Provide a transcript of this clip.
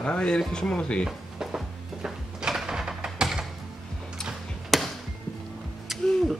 Já, ég er ekki sammála því.